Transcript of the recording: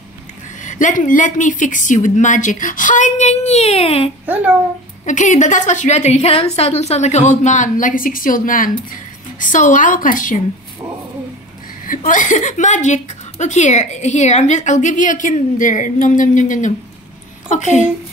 Let me fix you with magic. Hi, Nyenye. Hello. Okay, that's much better. You cannot sound like an old man, like a 60-year-old man. So I have a question. Magic. Look here. I'll give you a Kinder. Nom nom nom nom nom. Okay.